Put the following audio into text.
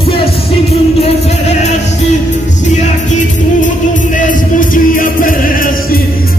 Esse mundo oferece, se aqui tudo mesmo dia perece.